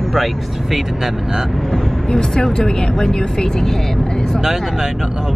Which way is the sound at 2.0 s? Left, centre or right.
Left.